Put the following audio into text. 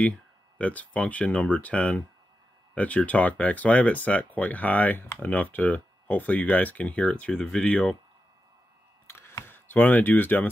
That's function number 10. That's your talkback. So I have it set quite high enough to hopefully you guys can hear it through the video. So what I'm going to do is demonstrate.